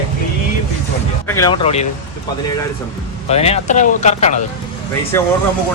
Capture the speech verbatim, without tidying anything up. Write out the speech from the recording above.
Clean piece വണ്ടിയാണ്. എത്ര kilometre ഓടിയത്? ഇത് പതിനേഴായിരം സംതിങ്. പതിനേ അത്ര കറക്റ്റാണത്. പൈസ ഓർഡർ നമുക്ക്.